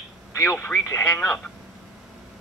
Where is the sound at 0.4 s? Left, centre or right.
Left.